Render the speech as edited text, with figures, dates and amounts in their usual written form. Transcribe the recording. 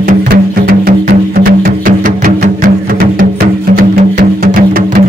(no speech)